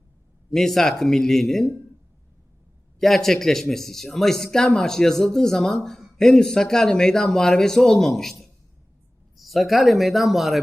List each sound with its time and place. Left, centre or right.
0.5 s speech: centre
3.0 s speech: centre